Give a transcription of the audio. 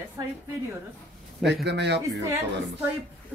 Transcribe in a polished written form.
Sayıp veriyoruz. Bekleme yapmıyor İsteyen ustalarımız. ıslayıp.